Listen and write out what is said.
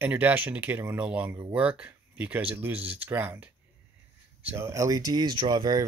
And your dash indicator will no longer work because it loses its ground. So LEDs draw very,